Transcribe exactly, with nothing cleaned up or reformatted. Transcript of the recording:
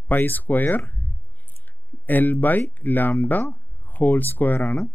Pi square L by lambda whole square ആണ്.